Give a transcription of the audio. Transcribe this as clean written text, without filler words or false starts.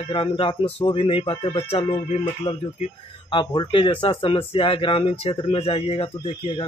ग्रामीण रात में सो भी नहीं पाते, बच्चा लोग भी मतलब जो कि आप वोल्टेज ऐसा समस्या है, ग्रामीण क्षेत्र में जाइएगा तो देखिएगा।